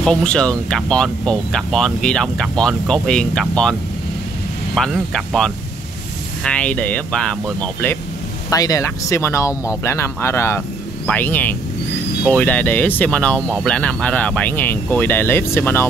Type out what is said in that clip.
Khung sườn carbon, phuộc carbon, ghi đông carbon, cốt yên carbon, bánh carbon, 2 đĩa và 11 clip. Tay đề lắc Shimano 105R 7000, cùi đề đĩa Shimano 105R 7000, cùi đề clip Shimano.